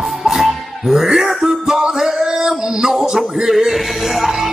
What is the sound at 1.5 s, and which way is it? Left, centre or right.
Music, centre.